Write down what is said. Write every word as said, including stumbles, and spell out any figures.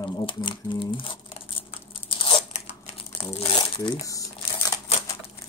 I'm opening Panini. Over the case.